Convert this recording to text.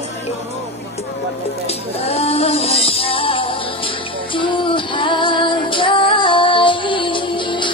Ku hargai.